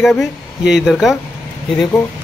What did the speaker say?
भी ये इधर का, ये देखो।